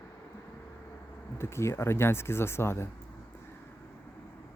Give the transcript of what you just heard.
Такі радянські засади.